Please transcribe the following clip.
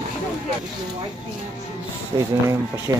So ito na yung pasyente.